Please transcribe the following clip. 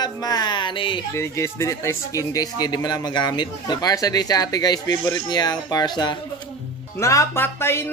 Money. Di guys, delete tayo skin guys, kaya di mo na magamit. Si Pharsa din si ate guys, favorite niya ang Pharsa. Napatay.